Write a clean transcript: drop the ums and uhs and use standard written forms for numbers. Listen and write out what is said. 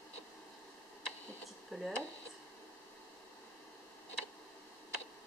Des petites pelotes.